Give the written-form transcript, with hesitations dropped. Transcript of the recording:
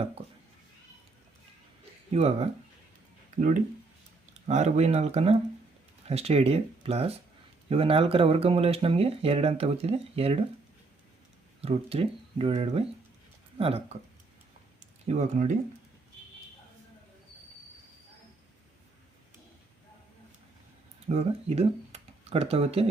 ಇವಾಗ ನೋಡಿ, 6/4ನ್ನು ಅಷ್ಟೇ ಇಡಿ, ಪ್ಲಸ್ ಇವಾಗ ನಾಲ್ಕರ ವರ್ಗಮೂಲ ಎಷ್ಟು ನಮಗೆ? 2 ಅಂತ ಗೊತ್ತಿದೆ. 2 √3 ಡಿವೈಡೆಡ್ ಬೈ 4. ಇವಾಗ ನೋಡಿ, ಇವಾಗ ಇದು ಕಟ್ತಾಗುತ್ತೆ.